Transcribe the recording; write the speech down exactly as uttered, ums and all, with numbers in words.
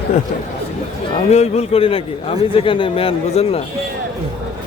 আমি ওই ভুল করি নাকি? আমি যেখানে ম্যান, বোঝেন না।